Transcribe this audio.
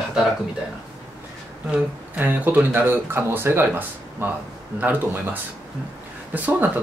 働くみたいな、ことになる可能性があります。まあ、なると思います。でそうなった。